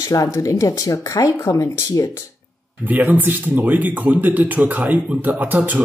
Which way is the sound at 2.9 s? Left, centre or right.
Right.